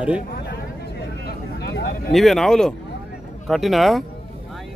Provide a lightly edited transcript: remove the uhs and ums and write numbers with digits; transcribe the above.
మరి నీవే నావులు కట్టినా?